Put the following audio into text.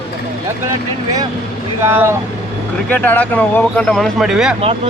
ಎಗ್ಗಲ್ಲ ತಿನ್ವಿ. ಈಗ ಕ್ರಿಕೆಟ್ ಆಡಕ್ಕೆ ನಾವು ಹೋಗ್ಬೇಕಂತ ಮನಸ್ಸು ಮಾಡೀವಿ.